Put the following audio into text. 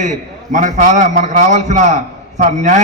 మనకు రావాల్సిన న్యాయం.